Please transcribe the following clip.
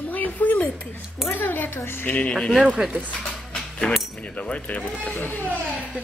Має вилити. Можна я теж? Ні-ні-ні. Так, не рухайтесь. Ти мені давайте, я буду кидати.